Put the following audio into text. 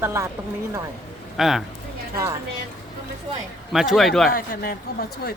ตลาดตรงนี้หน่อย อ่า ค่ะ มาช่วยด้วย ได้คะแนนก็มาช่วย